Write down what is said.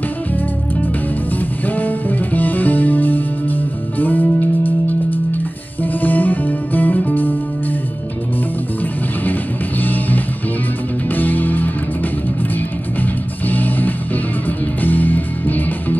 (no speech)